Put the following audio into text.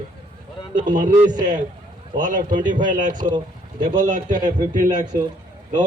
ఎవరన్నా మరణిస్తే వాళ్ళకి 25 ల్యాక్స్, దెబ్బలు తాకితే 15 ల్యాక్స్.